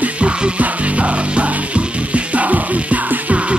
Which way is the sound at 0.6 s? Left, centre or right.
Right.